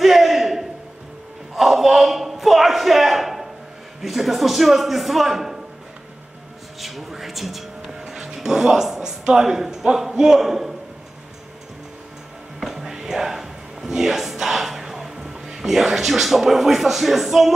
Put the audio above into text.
Потери! А вам похер! Ведь это случилось не с вами. Все, чего вы хотите, чтобы вас оставили в покое. А я не оставлю. Я хочу, чтобы вы сошли с ума.